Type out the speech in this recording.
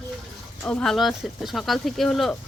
ও ভালো আছে। তো সকাল থেকে হলো।